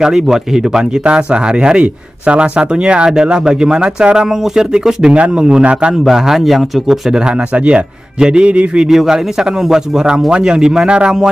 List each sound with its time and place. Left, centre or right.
0.0 s a man's voice: centre
6.0 s speech: centre; by 8.8 s right
8.8 s speech: centre